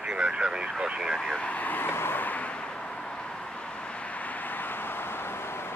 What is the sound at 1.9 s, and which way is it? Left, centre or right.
Vehicle, left.